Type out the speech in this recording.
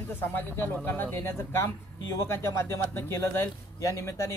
समाजाच्या लोकांना देण्याचं काम ही युवकांच्या माध्यमातून केलं जाईल. या निमित्ताने.